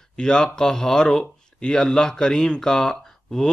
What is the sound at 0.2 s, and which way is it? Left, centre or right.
A man's voice, centre.